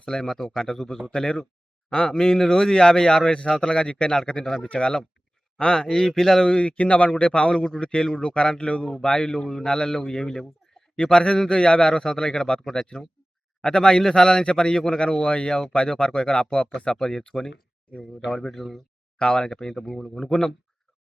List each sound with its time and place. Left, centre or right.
0.1 s a man's voice: centre
1.1 s speech: left
5.5 s speech: left
5.9 s a man's voice: centre
6.6 s a man's voice: left
7.1 s speech: left
8.9 s speech: left
10.9 s speech: left
18.3 s a man's voice: centre
19.2 s a man's voice: left; by 20.5 s centre